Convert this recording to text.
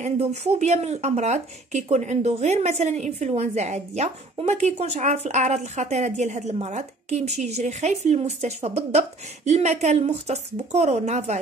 عندهم فوبيا من الأمراض، كيكون عنده غير مثلا انفلونزا عادية وما كيكونش عارف الاعراض الخطيرة ديال هذا المرض، كيمشي يجري خايف للمستشفى، بالضبط للمكان المختص بكورونا.